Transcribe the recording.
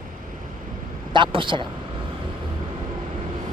나쁜 사람.